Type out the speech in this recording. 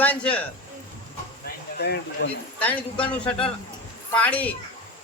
દુકાન છે, ત્રણ દુકાનનું શટર પાડી.